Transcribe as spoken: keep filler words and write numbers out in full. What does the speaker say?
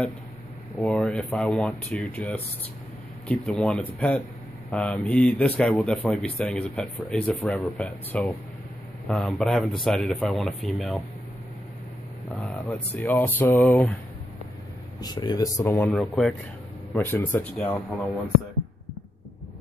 Or if I want to just keep the one as a pet. Um, he, this guy will definitely be staying as a pet for, he's a forever pet. So, um, but I haven't decided if I want a female. Uh, let's see. Also, I'll show you this little one real quick. I'm actually gonna set you down. Hold on one sec.